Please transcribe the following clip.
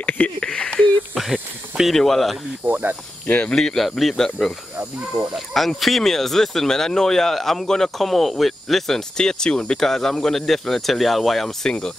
Peenie Walla. Bleep out that. Yeah, bleep that, bro. I bleep out that. And females, listen, man, I know y'all, I'm gonna come out with, listen, stay tuned, because I'm gonna definitely tell y'all why I'm single.